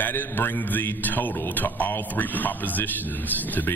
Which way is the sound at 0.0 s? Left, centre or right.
Left.